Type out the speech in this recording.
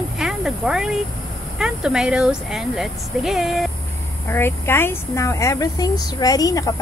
And the garlic and tomatoes, and let's begin. Alright guys, now everything's ready.